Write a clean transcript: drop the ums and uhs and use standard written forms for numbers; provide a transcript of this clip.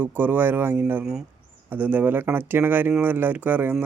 2 core wire വാങ്ങിയിട്ടുണ്ടായിരുന്നു. അത് ഇതേപോലെ connect ചെയ്യണ കാര്യങ്ങൾ എല്ലാവർക്കും അറിയാമെന്ന്.